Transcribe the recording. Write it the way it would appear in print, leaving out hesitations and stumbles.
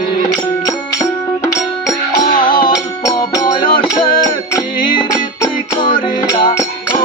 অল্প বয়সে পীরিতি করিয়া।